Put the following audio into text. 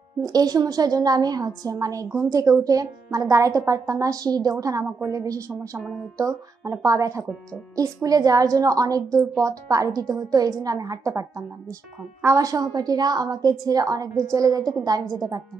এই সমস্যার জন্য আমি হচ্ছে মানে ঘুম থেকে উঠে মানে দাঁড়াইতে পারতাম না, সিঁড়ি দিয়ে ওঠানামা করলে বেশি সমস্যা মনে হতো, মানে পা ব্যথা করতো। স্কুলে যাওয়ার জন্য অনেক দূর পথ পাড়ি দিতে হতো, এই জন্য আমি হাঁটতে পারতাম না বেশিক্ষণ। আমার সহপাঠীরা আমাকে ছেড়ে অনেক দূর চলে যেত, কিন্তু আমি যেতে পারতাম।